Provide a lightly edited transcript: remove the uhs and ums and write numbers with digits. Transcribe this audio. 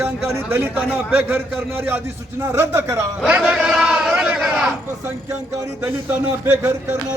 आणि दलितांना बेघर करणारी अधिसूचना रद्द करा. अल्पसंख्याक आणि दलितांना बेघर करणारी.